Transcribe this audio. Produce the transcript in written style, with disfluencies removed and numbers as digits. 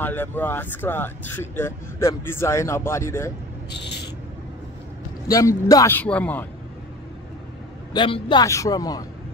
All dem rascal shit deh, dem designer body deh. Dem dash weh, man. Dem dash weh, man.